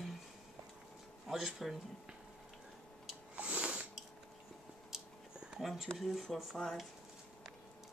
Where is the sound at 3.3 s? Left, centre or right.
Right.